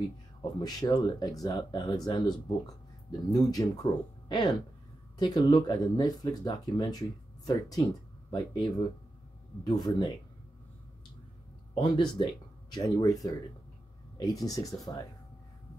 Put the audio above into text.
Of Michelle Alexander's book, The New Jim Crow, and take a look at the Netflix documentary 13th by Ava DuVernay. On this date, January 3rd, 1865,